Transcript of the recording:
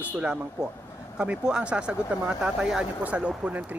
Gusto lamang po. Kami po ang sasagot ng mga tatayaan niyo po sa loob po ng 3